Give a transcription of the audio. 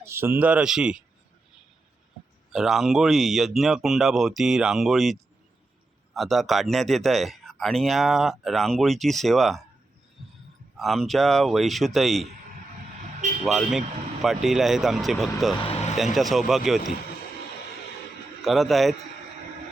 सुंदर अशी रांगोळी, यज्ञकुंडाभोवती रांगोळी आता काढण्यात येत आहे आणि या रांगोळीची सेवा आमच्या वैशुताई वाल्मिक पाटील आहेत, आमचे भक्त, त्यांच्या सौभाग्यवती करत आहेत.